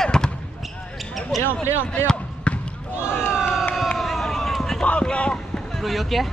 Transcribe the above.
Play on, play on, play on. Bro, you okay?